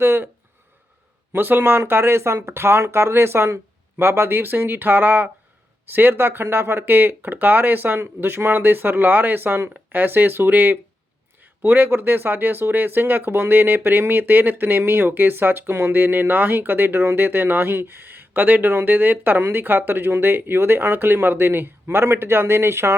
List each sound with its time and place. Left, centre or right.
0.0 s speech: right
1.3 s speech: right